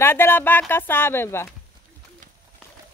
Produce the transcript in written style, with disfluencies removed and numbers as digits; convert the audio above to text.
De las vacas saben, va.